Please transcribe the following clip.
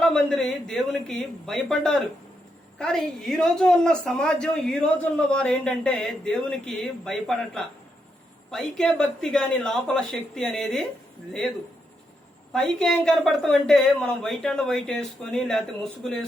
మంది దేవునికి భయపడ్డారు. కానీ ఈ రోజు ఉన్న సమాజం, ఈ రోజు ఉన్న వారు ఏంటంటే దేవునికి భయపడట్లా. పైకే భక్తి కానీ లోపల శక్తి అనేది లేదు. పైకి ఏం కనపడతామంటే మనం white and white వేసుకొని లేకపోతే ముసుగులు.